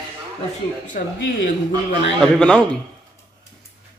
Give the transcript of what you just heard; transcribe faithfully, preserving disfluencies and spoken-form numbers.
और सब्जी घुघनी बनाई। अभी बनाओगी?